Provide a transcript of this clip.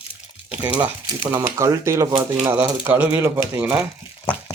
ஓகேங்களா? இப்போ நம்ம கழட்டியில் பார்த்தீங்கன்னா, அதாவது கழுவியில் பார்த்தீங்கன்னா.